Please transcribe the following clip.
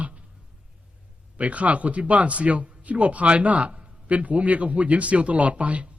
ไปฆ่าคนที่บ้านเซียว คิดว่าภายหน้า เป็นผัวเมียกับหัวหยินเซียวตลอดไป